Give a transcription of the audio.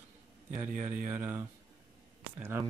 Yada yada yada. And I'm